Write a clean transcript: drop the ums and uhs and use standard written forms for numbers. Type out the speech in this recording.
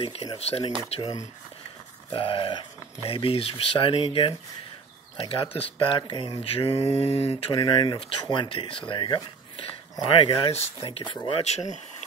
Thinking of sending it to him. Maybe he's resigning again. I got this back in June 29 of 20. So there you go. All right, guys. Thank you for watching.